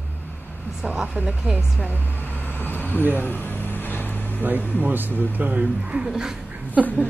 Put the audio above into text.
It's so often the case, right? Yeah, like most of the time.